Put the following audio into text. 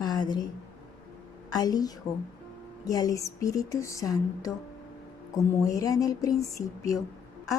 Padre, al Hijo y al Espíritu Santo, como era en el principio,